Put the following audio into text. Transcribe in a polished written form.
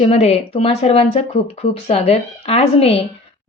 मध्ये तुम्हा सर्वांचं खूप खूप स्वागत. आज मी